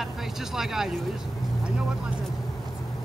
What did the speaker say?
Face just like I do. I know what my.